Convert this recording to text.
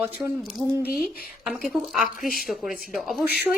বচন ভঙ্গি আমাকে খুব আকৃষ্ট করেছিল। অবশ্যই।